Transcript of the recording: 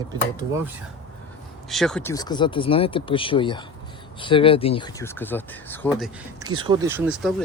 Підготувався. Ще хотів сказати, знаєте, про що я? Всередині хотів сказати. Сходи. Такі сходи, що не ставлять.